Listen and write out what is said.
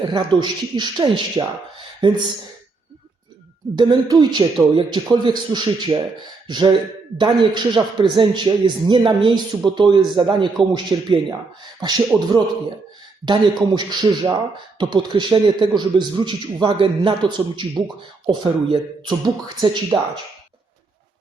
Radości i szczęścia. Więc dementujcie to, jak gdziekolwiek słyszycie, że danie krzyża w prezencie jest nie na miejscu, bo to jest zadanie komuś cierpienia. Właśnie odwrotnie. Danie komuś krzyża to podkreślenie tego, żeby zwrócić uwagę na to, co ci Bóg oferuje, co Bóg chce ci dać.